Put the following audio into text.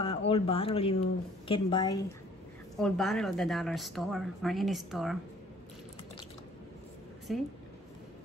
Old bottle, you can buy old bottle at the dollar store or any store. See?